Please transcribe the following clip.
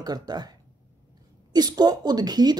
करता है। इसको उद्घीत।